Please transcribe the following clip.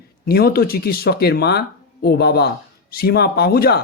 নিহত চিকিৎসকের মা ও বাবা। সীমা পাহুজা।